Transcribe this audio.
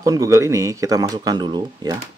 Akun Google ini kita masukkan dulu ya.